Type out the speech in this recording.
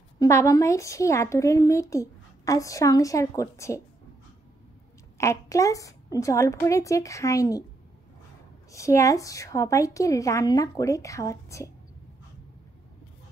বাবা মায়ের সেই আদরের মেয়েটি আজ সংসার করছে। এক গ্লাস জল ভরে যে খায়নি, সে আজ সবাইকে রান্না করে খাওয়াচ্ছে।